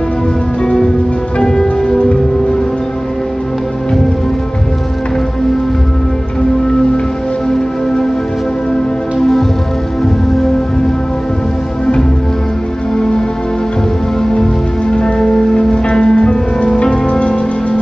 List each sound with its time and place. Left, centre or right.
1.4 s music: left
9.2 s music: centre
12.9 s music: left
15.0 s music: left
16.6 s music: left
16.9 s music: left